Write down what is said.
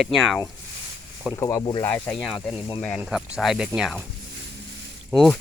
บ็ดยาว คนเขาว่าบุญหลายสายยาว แต่อันนี้บ่แม่นครับ สายเบ็ดยาว โอ้